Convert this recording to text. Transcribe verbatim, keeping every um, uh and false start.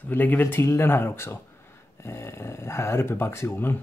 Så vi lägger väl till den här också. Eh, här uppe på axiomen.